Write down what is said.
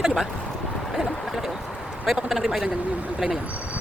Kita nyo ba? Ayan, oh, laki-laki oh. Kaya papunta ng Reem Island yan, yung tulay na yan.